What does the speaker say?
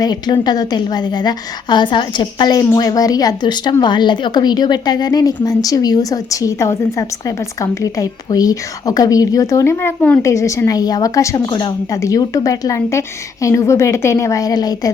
ఎట్లుంటుందో తెలియదు కదా, చెప్పలేము. ఎవరి అదృష్టం వాళ్ళది. ఒక వీడియో పెట్టగానే నీకు మంచి వ్యూస్ వచ్చి 1000 సబ్స్క్రైబర్స్ కంప్లీట్ అయిపోయి ఒక వీడియోతోనే మనకు మోనిటైజేషన్ అయ్యే అవకాశం కూడా ఉంటుంది. యూట్యూబ్ ఎట్లా అంటే నువ్వు పెడితేనే వైరల్ అవుతుంది.